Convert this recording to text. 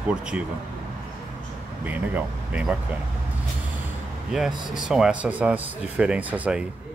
Esportiva. Bem legal, bem bacana. E são essas as diferenças aí.